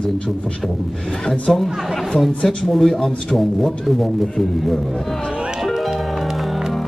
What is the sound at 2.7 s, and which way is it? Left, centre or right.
A man's voice, centre.